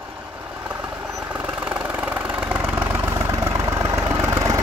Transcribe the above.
(no speech)